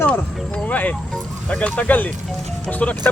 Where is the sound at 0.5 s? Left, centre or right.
Left.